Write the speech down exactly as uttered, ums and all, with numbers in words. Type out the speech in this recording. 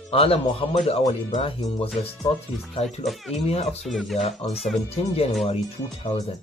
Malam Muhammadu Awal Ibrahim was restored to his title of Emir of Suleja on seventeen January two thousand.